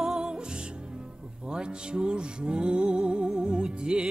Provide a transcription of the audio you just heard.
во чужу.